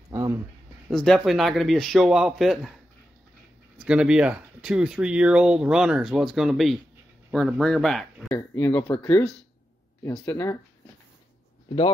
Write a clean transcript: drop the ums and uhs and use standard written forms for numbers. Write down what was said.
This is definitely not going to be a show outfit. It's going to be a 2-3 year old runner is what it's going to be. We're going to bring her back. Here, you going to go for a cruise? You going to sit in there? The dog.